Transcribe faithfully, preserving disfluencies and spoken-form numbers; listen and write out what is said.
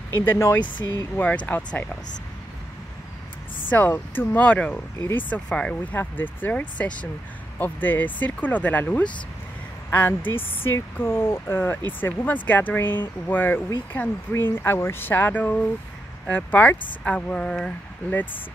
In the noisy world outside us. So tomorrow, it is so far, we have the third session of the Círculo de la Luz. And this circle uh, is a women's gathering where we can bring our shadow uh, parts, our, let's